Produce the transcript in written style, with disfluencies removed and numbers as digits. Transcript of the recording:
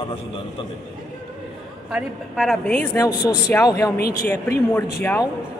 Ajudando também. Parabéns, né? O social realmente é primordial.